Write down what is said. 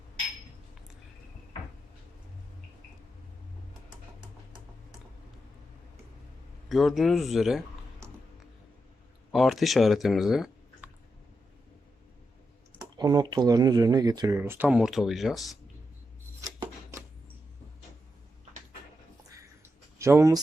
Gördüğünüz üzere artı işaretimizi o noktaların üzerine getiriyoruz. Tam ortalayacağız. Camımız.